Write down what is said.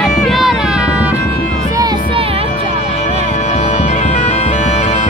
Ora se.